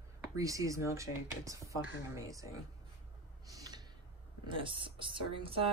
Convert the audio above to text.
Reese's milkshake. It's fucking amazing. This serving size.